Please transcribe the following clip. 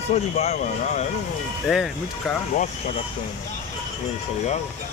Sou de bar, mano. Ah, eu não. É, muito caro. Não gosto de ficar gastando com isso, tá ligado?